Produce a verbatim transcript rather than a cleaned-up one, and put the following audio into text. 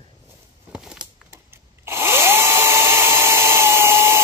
(no speech)